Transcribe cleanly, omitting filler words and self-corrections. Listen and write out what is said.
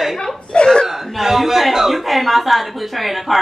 No, you came outside to put Trey in the car.